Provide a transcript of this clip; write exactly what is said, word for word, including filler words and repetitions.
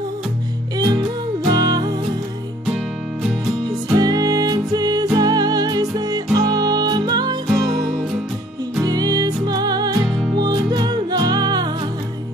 In the light, his hands, his eyes, they are my home. He is my one delight.